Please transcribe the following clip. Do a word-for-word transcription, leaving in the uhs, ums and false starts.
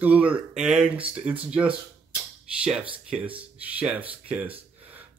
Angst. It's just chef's kiss, chef's kiss.